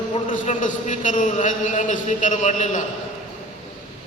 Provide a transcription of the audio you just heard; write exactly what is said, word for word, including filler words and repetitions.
ಕುಂಡ್ರಿಸ್ಕೊಂಡು speaker ರಾಜೀನಾಮೆ ಸ್ವೀಕಾರ ಮಾಡಲಿಲ್ಲ.